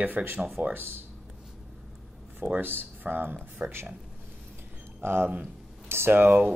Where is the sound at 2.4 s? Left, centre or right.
Right.